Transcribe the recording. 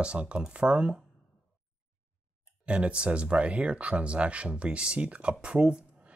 Press on confirm. And it says right here, transaction receipt approved.